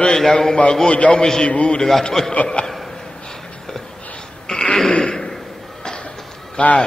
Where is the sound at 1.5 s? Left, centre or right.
Left.